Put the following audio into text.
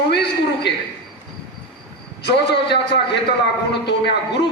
24 गुरु केले. जो जो ज्याचा घेतला गुण तो म्या गुरु.